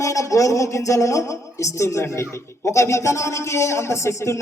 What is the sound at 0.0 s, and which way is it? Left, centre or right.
A man's voice, left.